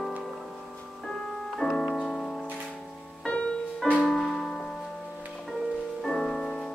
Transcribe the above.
(no speech)